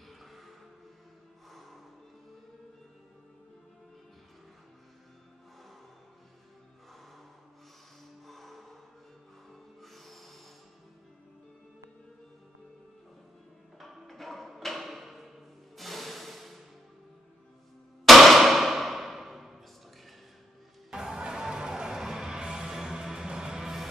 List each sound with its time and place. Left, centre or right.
0.2 s music: centre
8.3 s music: centre
13.7 s music: centre
18.0 s clang: centre
20.9 s music: centre